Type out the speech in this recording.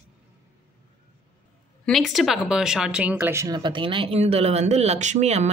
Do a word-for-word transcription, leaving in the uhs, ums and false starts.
Next பார்க்க போகிற short chain கலெக்ஷனில் பார்த்தீங்கன்னா இதில் வந்து லக்ஷ்மி அம்மன்.